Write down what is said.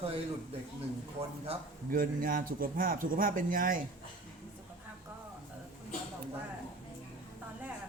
เคยหลุดเด็กหนึ่งคนครับ เงินงานสุขภาพสุขภาพเป็นไง สุขภาพก็คุณหมอบอกว่า ตอนแรกอะ